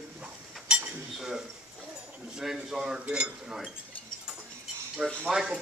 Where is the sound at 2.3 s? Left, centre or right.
Centre.